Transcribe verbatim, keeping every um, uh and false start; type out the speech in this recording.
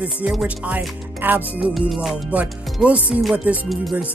This year, which I absolutely love. But we'll see what this movie brings.